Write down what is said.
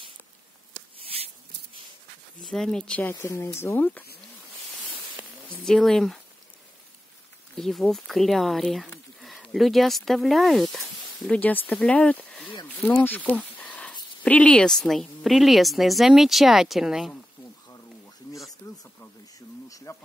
Замечательный зонт. Сделаем его в кляре. Люди оставляют ножку. Прелестный, прелестный, замечательный. Он хороший. Не раскрылся, правда, еще, но шляпа.